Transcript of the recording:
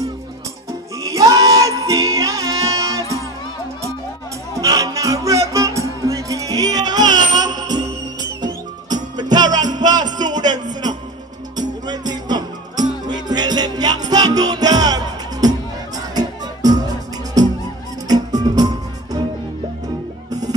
Yes, yes. Honorable Riviera. The Tarrant Pass students, you know. You know what I think? We tell them youngster do that.